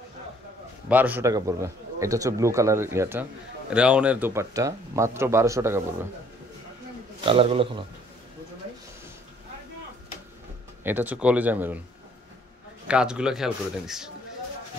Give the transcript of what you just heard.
1200 টাকা পড়বে। এটা হচ্ছে ব্লু কালার ইয়াটা, রাউনের দোপাট্টা, মাত্র 1200 টাকা পড়বে। কালারগুলো খোলো। এটা হচ্ছে কলেজা মেরুন। কাজগুলো খেয়াল করে দেন।